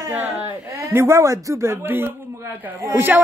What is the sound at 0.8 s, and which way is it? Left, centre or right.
A woman's voice, right.